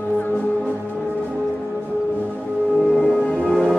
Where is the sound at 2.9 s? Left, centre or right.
Centre.